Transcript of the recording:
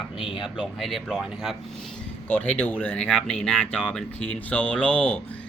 นี่ครับลงให้เรียบร้อยนะครับ กดให้ดูเลยนะครับ นี่หน้าจอเป็น Clean Solo.